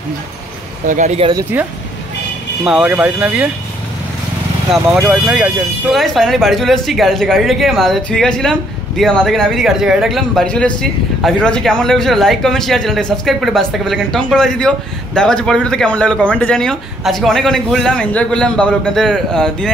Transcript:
গাড়ি গ্যারেজে দিয়ে মা বাবাকে বাড়িতে নামিয়ে, না বাবাকে বাড়িতে নামিয়ে গাড়ি চালিয়ে। তো গাইস ফাইনালি বাড়ি চলে এসেছি। গ্যারেজে গাড়ি রেখে মাদের থুয়ে গেছিলাম, দিয়ে মাদেরকে নামিয়ে দিয়ে গাড়িতে গাড়ি রাখলাম, বাড়ি চলে এসেছি। আর ভিডিওটা হচ্ছে কেমন লাগলো সেটা like, comment, share, চ্যানেলটাকে সাবস্ক্রাইব করে বাস থেকে বেল আইকন টং করে বাজিয়ে দিও। দেখা হচ্ছে পরের ভিডিওতে, কেমন লাগলো কমেন্টে জানিও। আজকে অনেক অনেক ঘুরলাম, এনজয় করলাম বাবা লোকনাথের দিনে।